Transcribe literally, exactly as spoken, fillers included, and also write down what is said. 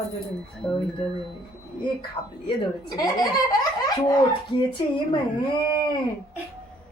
ওইটা দে। এ খাবলিয়ে ধরেছে রে। চটকিয়েছে এ মেয়ে।